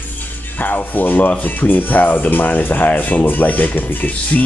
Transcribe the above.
Powerful Allah, supreme power, the mind is the highest form of light that can be conceived.